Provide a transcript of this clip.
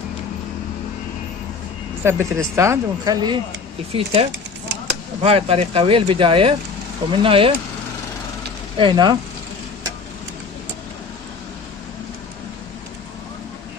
نثبت ال stand ونخلي الفيتا بهاي الطريقة ويا البداية، ومن هنا هنا.